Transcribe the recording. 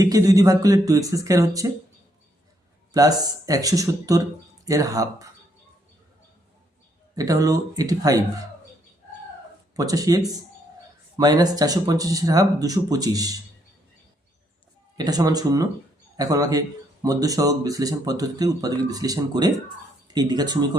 দিককে দুই দিয়ে ভাগ করলে two x square হচ্ছে, প্লাস 170 এর হাফ, এটা হলো 85, 85 এক্স মাইনাস 450-এর হাফ 225, এটা সমান শূন্য। এখন আমাকে মধ্য সহগ বিশ্লেষণ পদ্ধতিতে উৎপাদক বিশ্লেষণ করে এই দ্বিঘাত সমীকরণ।